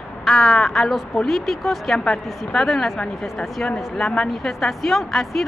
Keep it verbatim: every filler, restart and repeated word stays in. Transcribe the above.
A, a los políticos que han participado en las manifestaciones. La manifestación ha sido